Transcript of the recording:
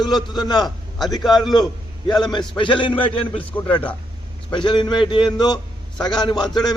అడుగులొత్తుతున్న అధికారులు ఇవాళ మేము స్పెషల్ ఇన్వైట్ అని పిలుచుకుంటారట. స్పెషల్ ఇన్వైట్ ఏందో సగాన్ని వంచడం.